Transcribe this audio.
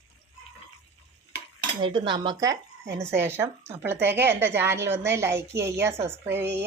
എന്നിട്ട് നമുക്ക് അതിന് ശേഷം അപ്പോഴത്തേക്ക് എന്റെ ചാനൽ ഒന്ന് ലൈക്ക് ചെയ്യുക, സബ്സ്ക്രൈബ് ചെയ്യുക.